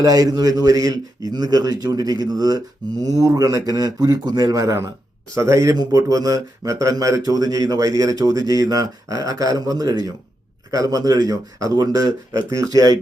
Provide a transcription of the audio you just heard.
ആയിരുന്നു എന്ന് വരികിൽ ഇന്ന് ഗർജിച്ചുകൊണ്ടിരിക്കുന്നത് നൂറുകണക്കിന് പുലിക്കുന്നേൽമാരാണ്. സധൈര്യം മുമ്പോട്ട് വന്ന് മെത്രാന്മാരെ ചോദ്യം ചെയ്യുന്ന, വൈദികരെ ചോദ്യം ചെയ്യുന്ന ആ കാലം വന്നു കഴിഞ്ഞു. ആ കാലം വന്നു കഴിഞ്ഞു. അതുകൊണ്ട് തീർച്ചയായിട്ടും.